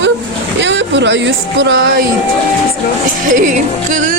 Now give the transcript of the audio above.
Я вибираю спрайт.